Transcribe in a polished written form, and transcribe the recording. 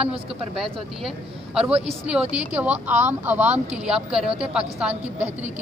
उसके ऊपर बहस होती है और वो इसलिए होती है कि वो आम आवाम के लिए आप कर रहे होते हैं, पाकिस्तान की बेहतरी के।